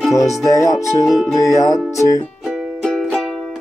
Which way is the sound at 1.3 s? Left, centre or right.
Left.